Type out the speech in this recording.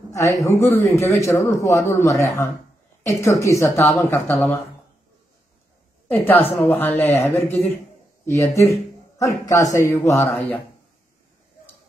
Hungurigu inkaga jiro dhulku waa dhul Mareexaan, cid korkiisa taaban karta lama arko. Intaasna waxaan leeyahay Habargidir iyo Dir halkaasay igu harahayaan.